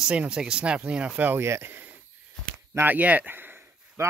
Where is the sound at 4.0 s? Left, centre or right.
Right.